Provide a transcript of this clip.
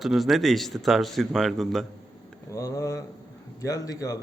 Ne değişti Tarsus İdman Yurdu'nda? Valla geldik abi.